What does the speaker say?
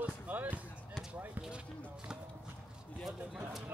Us and Brighton.